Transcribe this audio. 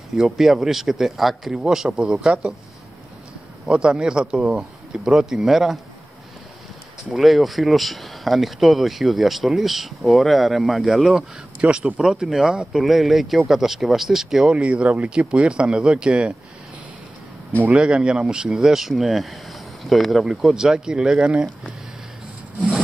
Η οποία βρίσκεται ακριβώς από εδώ κάτω. Όταν ήρθα την πρώτη μέρα, μου λέει ο φίλος ανοιχτό δοχείο διαστολής, ωραία ρε μαγκαλό, ποιος το πρότεινε; Α, το λέει και ο κατασκευαστής και όλοι οι υδραυλικοί που ήρθαν εδώ και μου λέγαν για να μου συνδέσουν το υδραυλικό τζάκι, λέγανε.